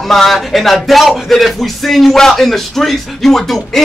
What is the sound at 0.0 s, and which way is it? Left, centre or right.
A man's voice, centre.